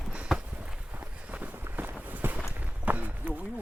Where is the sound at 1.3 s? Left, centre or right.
Right.